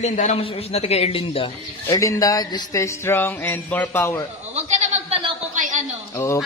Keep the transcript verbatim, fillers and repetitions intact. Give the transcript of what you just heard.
Erlinda, ano mas natin kay Erlinda? Erlinda, just stay strong and more power. Oo, huwag ka na magpaloko kay ano. Oo.